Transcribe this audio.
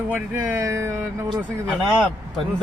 ஓட்டிட்டு இன்னும் ஒரு வருஷம். ஆனா இப்ப இந்த